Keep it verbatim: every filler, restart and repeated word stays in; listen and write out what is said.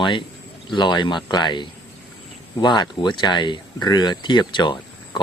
อยลอยมาไกล วาดหัวใจเรือเทียบจอด